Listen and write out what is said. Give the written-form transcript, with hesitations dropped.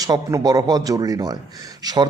স্বপ্ন বড় হওয়া জরুরি নয়।